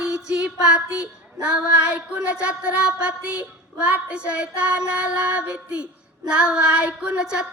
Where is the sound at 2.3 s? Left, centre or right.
Centre.